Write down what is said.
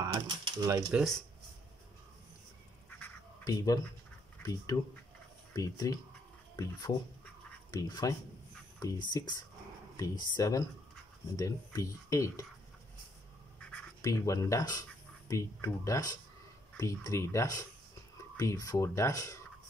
Like this: P1, P2, P3, P4, P5, P6, P7, and then P8, P1 dash, P2 dash, P3 dash, P4 dash.